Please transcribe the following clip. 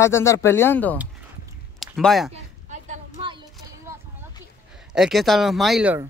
De andar peleando. Vaya. Ahí están los Mylor peligrosos, me lo quito. Es que están los Mylor.